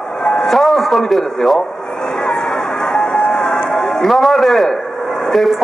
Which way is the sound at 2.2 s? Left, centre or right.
Centre.